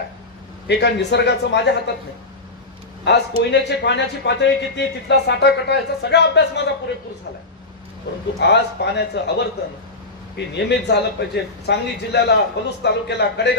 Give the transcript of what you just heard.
हे काय निसर्गाचं माझ्या हातात नाही. आज कोयनेची पाण्याची पातळी किती, तिथला साठा कटा, याचा सगळा अभ्यास माझा पुरेपूर झालाय. परंतु आज पाण्याचं आवर्तन हे नियमित झालं पाहिजे. सांगली जिल्ह्याला, पलूस तालुक्याला, कडेगाव.